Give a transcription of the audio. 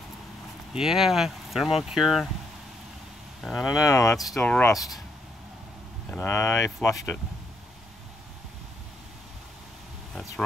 Yeah, Thermocure. I don't know, that's still rust. And I flushed it. That's